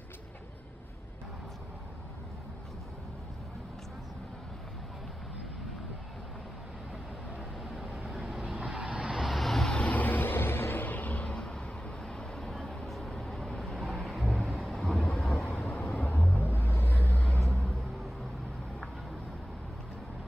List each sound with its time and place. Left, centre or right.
7.7 s vehicle: centre
8.5 s vehicle: centre
9.2 s vehicle: centre
9.7 s vehicle: left
9.9 s vehicle: left; by 14.2 s centre
14.2 s thunder: centre
15.0 s vehicle: centre; by 17.2 s left